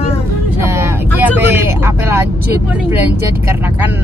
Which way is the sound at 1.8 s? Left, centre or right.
Centre.